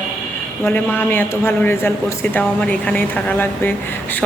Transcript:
বলে মা আমি এত ভালো রেজাল্ট করছি, তাও আমার এখানেই থাকা লাগবে।